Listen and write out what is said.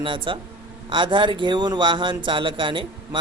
आधार घेऊन वाहन चालकाने.